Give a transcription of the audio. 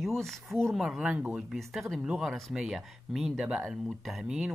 Use formal language، بيستخدم لغة رسمية. مين ده بقى؟ المتهمين.